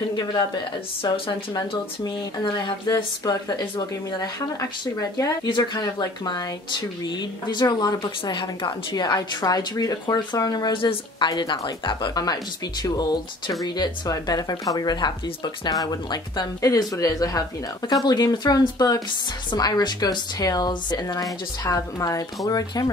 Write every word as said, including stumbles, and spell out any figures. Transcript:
Couldn't give it up. It is so sentimental to me. And then I have this book that Isabel gave me that I haven't actually read yet. These are kind of like my to read. These are a lot of books that I haven't gotten to yet. I tried to read A Court of Thorns and Roses. I did not like that book. I might just be too old to read it, so I bet if I probably read half these books now I wouldn't like them. It is what it is. I have, you know, a couple of Game of Thrones books, some Irish ghost tales, and then I just have my Polaroid camera.